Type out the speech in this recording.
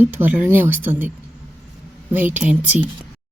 త్వరలోనే వస్తుంది. Wait and see.